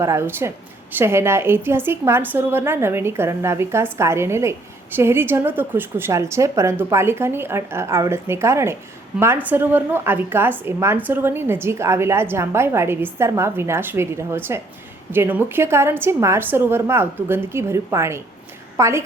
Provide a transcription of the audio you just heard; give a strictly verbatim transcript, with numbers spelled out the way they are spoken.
કરાયું છે. શહેરના ઐતિહાસિક માનસરોવરના નવીનીકરણના વિકાસ કાર્યને લઈ શહેરીજનો તો ખુશખુશાલ છે, પરંતુ પાલિકાની અ- આવડતને કારણે માનસરોવરનો આ વિકાસ એ માનસરોવરની નજીક આવેલા જાંબાઈવાડી વિસ્તારમાં વિનાશ વેરી રહ્યો છે, જેનું મુખ્ય કારણ છે માનસરોવરમાં આવતું ગંદકીભર્યું પાણી. પાલિકા.